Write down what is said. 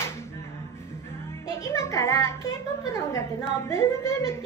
で、今から K-POP の音楽の Boom Boom って